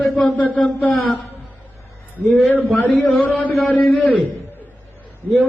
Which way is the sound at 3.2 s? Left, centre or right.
Left.